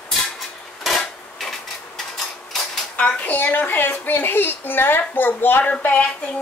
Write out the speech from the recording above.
Our canner has been heating up. We're water bathing.